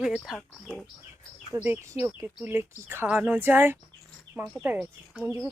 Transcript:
শুয়ে থাকবো। তো দেখি ওকে তুলে কি খাওয়ানো যায়। মা কোথায় গেছে? মঞ্জু।